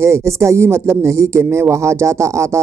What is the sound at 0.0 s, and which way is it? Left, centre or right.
Speech, right.